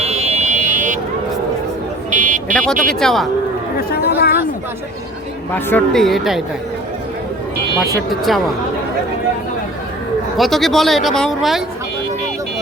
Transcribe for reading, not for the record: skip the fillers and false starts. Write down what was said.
এটা কত কি চাওয়া? 62। এটা 62 চাওয়া। কত কি বলে এটা মাহবুব ভাই?